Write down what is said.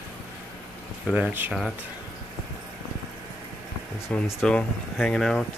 For that shot. This one's still hanging out.